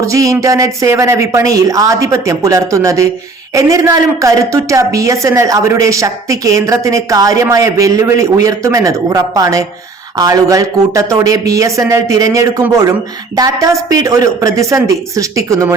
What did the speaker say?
4G internet സേവന വിപണിയിൽ ആധിപത്യം പുലർത്തുന്നത്. എന്നിരുന്നാലും കരുത്തുറ്റ BSNL അവരുടെ ശക്തി കേന്ദ്രത്തിന് കാര്യമായ വെല്ലുവിളി ഉയർത്തുമെന്നത് ഉറപ്പാണ്. ആളുകൾ കൂട്ടത്തോടെ BSNL തിരഞ്ഞെടുക്കുമ്പോഴും ഡാറ്റാ സ്പീഡ് ഒരു പ്രതിസന്ധി സൃഷ്ടിക്കുന്നുമുണ്ട്.